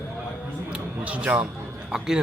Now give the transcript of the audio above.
진짜 아끼는.